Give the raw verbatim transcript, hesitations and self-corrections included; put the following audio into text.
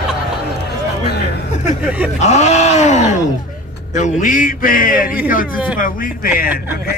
Oh, the wingman. He goes, "This is my wingman." Okay.